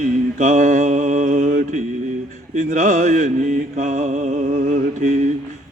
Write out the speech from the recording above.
काठी, इंद्रायणी काठी.